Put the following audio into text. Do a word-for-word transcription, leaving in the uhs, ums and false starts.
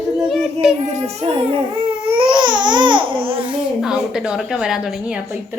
എന്ത് രസമല്ലേ? ആവുട്ടൻ ഉറക്കം വരാൻ തുടങ്ങി. അപ്പോൾ ഇത്ര.